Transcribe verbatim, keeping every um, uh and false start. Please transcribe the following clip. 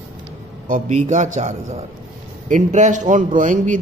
और बी का चार हज़ार। Interest on drawing भी।